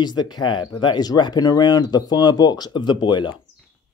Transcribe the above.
Is the cab that is wrapping around the firebox of the boiler.